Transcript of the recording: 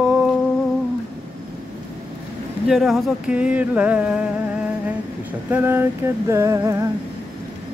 Gyere haza, kérlek, és a te lelkeddel.